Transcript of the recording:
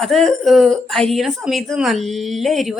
അത് അരിയണ സമയത്ത് നല്ല എരിവ്.